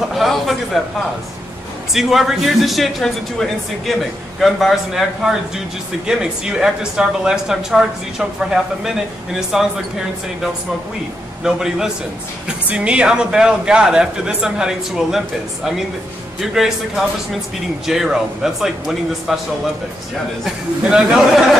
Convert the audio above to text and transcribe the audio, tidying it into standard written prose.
How the fuck is that pause? See, whoever hears this shit turns into an instant gimmick. Gun bars and act hard, dude, just a gimmick. See, you act a star, but last time charred because he choked for half a minute, and his songs like parents saying don't smoke weed. Nobody listens. See, me, I'm a battle god. After this, I'm heading to Olympus. I mean, your greatest accomplishment's beating J-Rome. That's like winning the Special Olympics. Yeah, it is. And I know that.